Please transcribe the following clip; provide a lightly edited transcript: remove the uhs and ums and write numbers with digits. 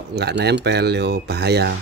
nggak nempel yo bahaya.